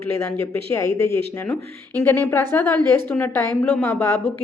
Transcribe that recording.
లేదని చెప్పేసి 5 చేసినాను. ఇంకా నేను ప్రసాదాలు చేస్తున్న టైంలో మా బాబుకి.